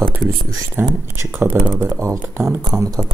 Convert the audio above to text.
plus 3-dən, 2K bərabər 6-dan K-nı tapırıq.